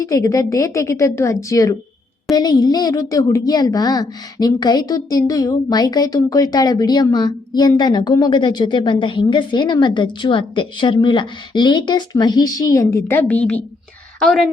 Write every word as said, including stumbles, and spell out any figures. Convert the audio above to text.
ತೆಗೆದದ್ದೇ ತೆಗೆದದ್ದು ಅಜ್ಜಿಯರು. ಮೇಲೆ ಇಲ್ಲೇ ಇರುತ್ತೆ ಹುಡುಗಿ ಅಲ್ವಾ, ನಿಮ್ಮ ಕೈ ತುತ್ತು ತಿಂದು ಮೈ ಕೈ ತುಂಬಿಕೊಳ್ತಾಳೆ ಬಿಡಿಯಮ್ಮ ಎಂದ ನಗುಮೊಗದ ಜೊತೆ ಬಂದ ಹೆಂಗಸೇ ನಮ್ಮ ದಚ್ಚು ಅತ್ತೆ ಶರ್ಮಿಳಾ, ಲೇಟೆಸ್ಟ್ ಮಹಿಷಿ ಎಂದಿದ್ದ ಬೀಬಿ. ಅವರ.